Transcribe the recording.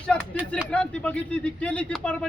तिसरी क्रांती बघितली, ती केली ती परभणी.